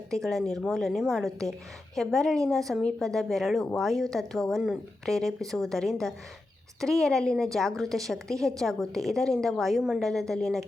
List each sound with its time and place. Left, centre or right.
0.1 s a woman's voice: centre